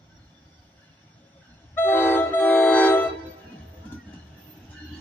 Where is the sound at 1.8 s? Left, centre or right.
Centre.